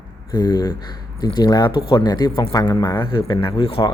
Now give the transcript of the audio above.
คือจริงๆแล้วทุกคนเนี่ยที่ฟังกันมาก็คือเป็นนักวิเคราะห์